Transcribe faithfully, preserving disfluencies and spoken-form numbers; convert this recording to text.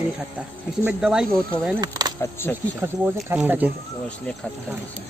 नहीं खाता, इसमें दवाई बहुत हो गए ना। अच्छा। उसकी खुशबू से खाता नहीं। वो इसलिए खाता नहीं।